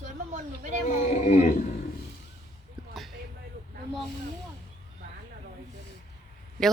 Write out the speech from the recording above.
สวนมะมนหนูไม่ได้มอง หนูมองมะม่วง เดี๋ยว